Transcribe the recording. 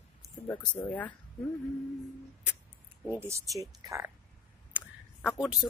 Itu bagus loh ya. Ini di Stuttgart. Aku disuruh.